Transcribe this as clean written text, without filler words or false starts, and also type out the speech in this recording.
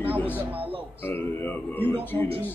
I was at my lowest. You don't know Jesus.